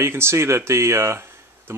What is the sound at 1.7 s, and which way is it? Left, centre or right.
Speech, right.